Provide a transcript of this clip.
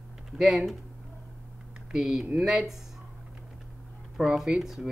Then the net profit